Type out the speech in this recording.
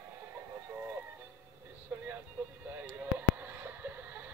この子一緒に遊びたいよ。